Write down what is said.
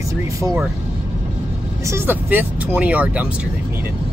3, 4. This is the fifth 20-yard dumpster they've needed.